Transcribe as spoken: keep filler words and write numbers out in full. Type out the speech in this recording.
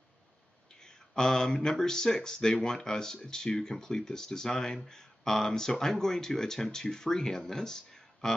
Um, number six, they want us to complete this design. Um, so I'm going to attempt to freehand this.